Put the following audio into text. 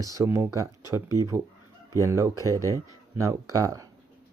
စိုးမိုးက ထွက်ပြေးဖို့ ပြန်လုပ်ခဲ့တယ်။ နောက်က။